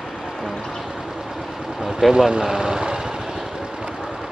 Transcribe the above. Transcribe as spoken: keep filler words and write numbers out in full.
Rồi kế bên là.